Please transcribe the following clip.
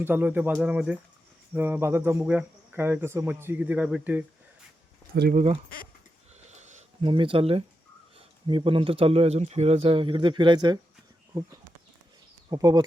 चालू आहे त्या बाजारामध्ये. बाजारात जाऊन बघूया काय कसं मच्छी किती काय भेटते. तरी बघा, मम्मी चालले, मी पण नंतर चाललो आहे. अजून फिरायचं आहे इकडे, ते फिरायचं आहे खूप. पप्पा बस.